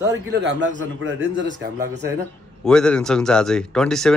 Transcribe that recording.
4 kilo घाम लागेको छ भने पुरा डेन्जरस घाम लागेको छ होइन। वेदर हेर्न सक्नुहुन्छ आजै 27।